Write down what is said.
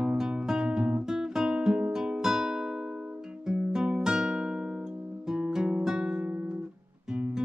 (no speech)